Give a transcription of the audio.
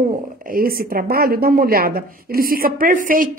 Esse trabalho, dá uma olhada, ele fica perfeito.